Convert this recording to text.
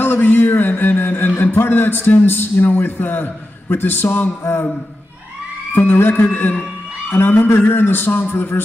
Hell of a year, and part of that stems, you know, with this song from the record, and I remember hearing this song for the first